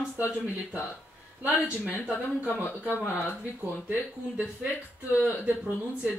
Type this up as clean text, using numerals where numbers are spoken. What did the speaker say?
Stagiu militar. La regiment aveam un camarad, Viconte, cu un defect de pronunție.